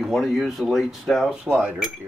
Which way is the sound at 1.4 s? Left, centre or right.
Centre.